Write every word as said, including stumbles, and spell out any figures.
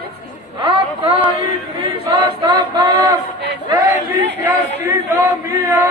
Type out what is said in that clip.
Απ' τα ιδρύματα μας θέλει η αστυνομία.